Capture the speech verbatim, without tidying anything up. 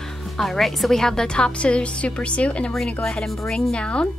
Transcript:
All right, so we have the top to the super suit, and then we're gonna go ahead and bring down.